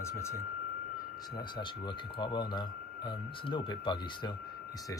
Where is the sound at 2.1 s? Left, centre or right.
Centre.